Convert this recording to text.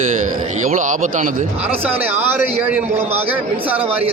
எவ்வளோ ஆபத்தானது? அரசாணை 6, 7 மூலமாக மின்சார வாரிய.